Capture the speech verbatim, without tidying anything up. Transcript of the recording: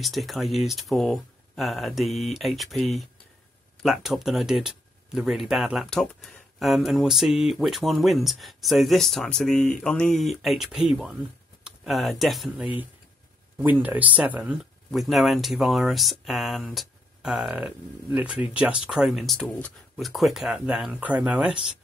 Stick I used for uh, the H P laptop than I did the really bad laptop, um, and we'll see which one wins. So this time, so the on the H P one, uh, definitely Windows seven with no antivirus and uh, literally just Chrome installed was quicker than Chrome O S.